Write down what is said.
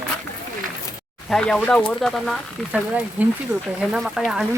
ह्या एवढा वर जाताना ती सगळ्या ह्यांची कृपा, ह्यांना माका आणून.